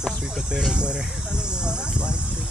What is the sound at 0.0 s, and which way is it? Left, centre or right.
Speech, centre.